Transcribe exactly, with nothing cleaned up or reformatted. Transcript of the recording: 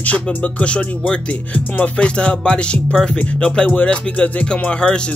Tripping because shorty worth it. From her face to her body, she perfect. Don't play with us because they come with hearses.